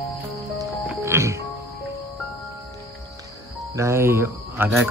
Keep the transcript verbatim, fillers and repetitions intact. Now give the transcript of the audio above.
Đây, ở đây.